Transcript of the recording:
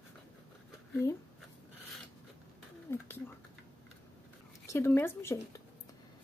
E aqui. Aqui do mesmo jeito.